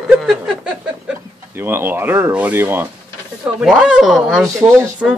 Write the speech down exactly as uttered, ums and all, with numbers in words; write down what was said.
You want water or what do you want? I told him when he gets home, Wow, I'm so he can have some.